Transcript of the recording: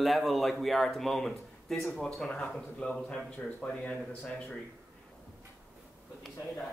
Level like we are at the moment, this is what's going to happen to global temperatures by the end of the century. But you say that.